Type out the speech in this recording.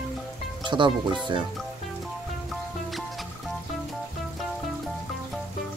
쳐다보고 있어요.